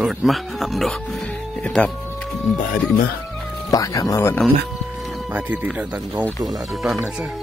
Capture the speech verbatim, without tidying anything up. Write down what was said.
रोडमा हाम्रो यता बारीमा पाखामा भनौँ न, माथितिर त गाउँटोलाहरू टन्नै छ।